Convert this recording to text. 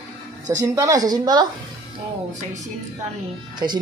Sa sinta na, sa sinta na. Oo, 60 ni. Sa.